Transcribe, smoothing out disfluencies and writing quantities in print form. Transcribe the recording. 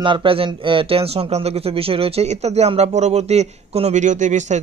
আপনার present tense সংক্রান্ত কিছু বিষয় রয়েছে ইত্যাদি। আমরা পরবর্তী কোনো ভিডিওতে বিস্তারিত।